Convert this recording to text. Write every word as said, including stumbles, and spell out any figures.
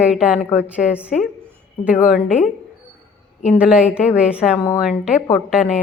చేయటానికి వచ్చేసి ఇదిగోండి, ఇందులో అయితే వేసాము అంటే పొట్టు అనేది.